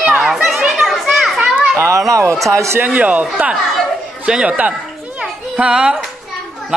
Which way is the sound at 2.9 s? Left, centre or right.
Right.